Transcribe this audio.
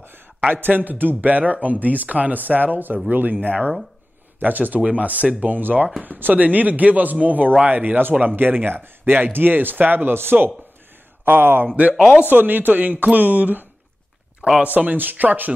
I tend to do better on these kind of saddles. They're really narrow. That's just the way my sit bones are. So they need to give us more variety. That's what I'm getting at. The idea is fabulous. So they also need to include some instructions.